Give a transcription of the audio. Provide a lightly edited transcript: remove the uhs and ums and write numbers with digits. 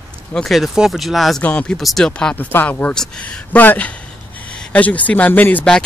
Okay, the 4th of July is gone. People still popping fireworks. But as you can see, my mini's back.